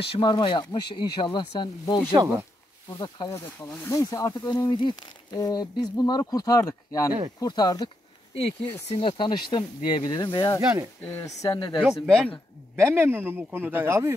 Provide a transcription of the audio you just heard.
Şımarma yapmış. İnşallah sen bolca İnşallah. Burada kaya da falan. Neyse artık önemli değil. Biz bunları kurtardık. Yani Evet. kurtardık. İyi ki sizinle tanıştım diyebilirim veya Yani sen ne dersin? Yok ben memnunum bu konuda abi.